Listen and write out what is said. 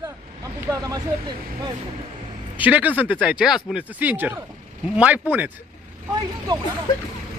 Am pus la mașină, plec. Și de când sunteți aici? Ia spuneți, sincer. Mai puneți. Hai, încă una, da.